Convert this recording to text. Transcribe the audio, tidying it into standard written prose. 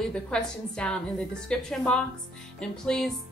Leave the questions down in the description box, and please